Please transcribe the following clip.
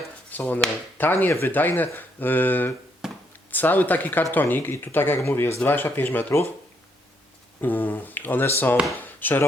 Są one tanie, wydajne. Cały taki kartonik, i tu tak jak mówię, jest 25 metrów. One są szerokie.